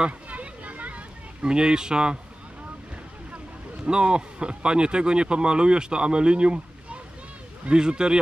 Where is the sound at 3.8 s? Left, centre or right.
Centre.